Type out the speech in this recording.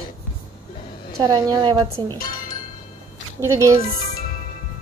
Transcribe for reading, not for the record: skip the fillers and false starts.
Caranya lewat sini. Gitu guys.